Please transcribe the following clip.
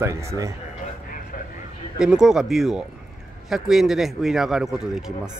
台ですね。で、向こうがビューを100円でね、上に上がることできます。